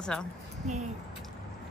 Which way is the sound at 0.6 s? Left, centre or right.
Right.